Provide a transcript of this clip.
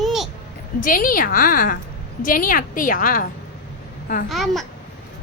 ஜெனியா? Jenny அத்தையா? ஆ. ஆமா.